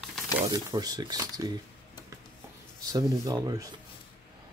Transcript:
Bought it for $60, $70.